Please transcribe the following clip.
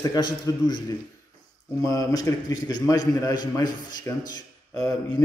Esta caixa traduz-lhe umas características mais minerais e mais refrescantes e